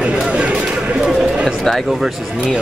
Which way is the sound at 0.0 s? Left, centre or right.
Centre.